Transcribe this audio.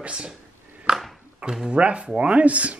Graph-wise.